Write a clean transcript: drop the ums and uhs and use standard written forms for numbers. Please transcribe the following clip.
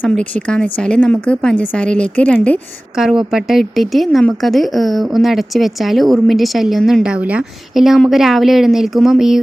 സംരക്ഷിക്കാമെന്ന് വെച്ചാൽ നമുക്ക് പഞ്ചസാരയിലേക്ക് 2 കറുവപ്പട്ട ഇട്ടിട്ട് നമുക്കത് ഒന്ന് അടച്ച് വെച്ചാൽ ഉറുമ്പിന്റെ ശല്യമൊന്നും ഉണ്ടാവില്ല. ഇല്ല നമുക്ക് രാവിലെ എഴുന്നേൽക്കുമ്പം ഈ